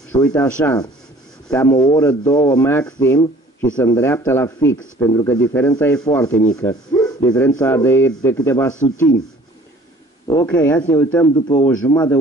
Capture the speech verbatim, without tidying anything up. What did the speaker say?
Și uite așa, cam o oră, două maxim și se îndreaptă la fix, pentru că diferența e foarte mică, diferența de, de câteva sutimi. Ok, hai să ne uităm după o jumătate.